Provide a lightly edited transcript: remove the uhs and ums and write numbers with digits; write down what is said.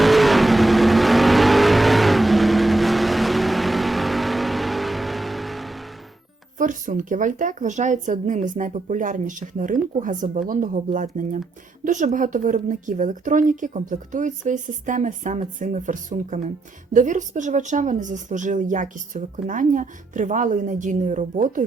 Форсунки Вальтек вважаються одним із найпопулярніших на ринку газобалонного обладнання. Дуже багато виробників електроніки комплектують свої системи саме цими форсунками. Довіру споживача вони заслужили якістю виконання, тривалою надійною роботою.